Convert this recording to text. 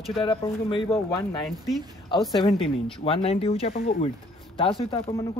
ପଛ ଟାୟାର ଆପଣଙ୍କୁ ମିଳିବ 190 ଆଉ 17 ଇଞ୍ଚ। 190 ହେଉଛି ଆପଣଙ୍କ ୱିଡ୍ଥ। ତା ସହିତ ଆପଣମାନଙ୍କୁ।